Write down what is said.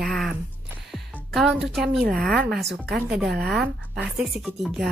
Kalau untuk camilan, masukkan ke dalam plastik segitiga.